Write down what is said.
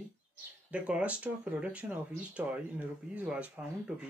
The cost of production of each toy in rupees was found to be.